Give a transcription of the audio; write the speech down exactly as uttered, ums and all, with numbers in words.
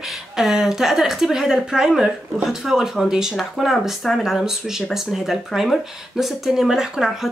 آه تقدر اختبر هذا ال primer وحط فوق ال foundation. رح كون عم بستعمل على نص وجهي بس من هذا ال primer، نص التاني ما رح كون عم حط.